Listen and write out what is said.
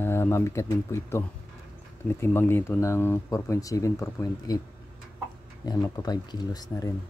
Mabigat din po ito. Tumitimbang dito ng 4.7, 4.8. Yan, mapa 5 kilos na rin.